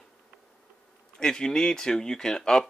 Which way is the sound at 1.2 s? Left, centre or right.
Centre.